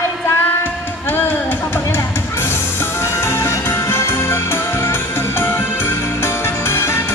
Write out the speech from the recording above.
จัง เออ ชอบตรงนี้แหละ